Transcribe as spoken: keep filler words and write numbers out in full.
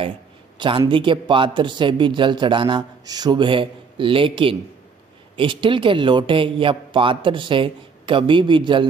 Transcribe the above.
चांदी के पात्र से भी जल चढ़ाना शुभ है, लेकिन स्टील के लोटे या पात्र से कभी भी जल।